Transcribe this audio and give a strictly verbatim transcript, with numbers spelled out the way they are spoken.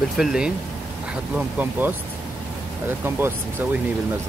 بالفلين أحط لهم كومبوست، هذا الكومبوست مسويه هني بالمزرعة.